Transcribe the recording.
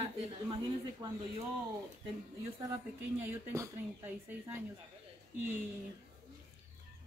Imagínense cuando yo estaba pequeña, yo tengo 36 años y